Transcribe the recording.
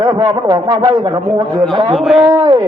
อ เพราะมันออกมาไวนะครับ หมู่มันเกิน 200